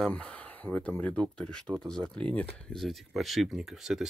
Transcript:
Там в этом редукторе что-то заклинит из этих подшипников. С этой